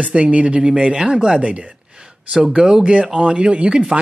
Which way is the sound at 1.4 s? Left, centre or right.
Right.